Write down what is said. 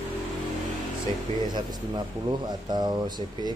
CB 150 atau CBX.